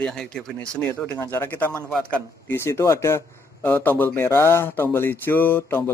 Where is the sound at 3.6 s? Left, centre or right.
Left.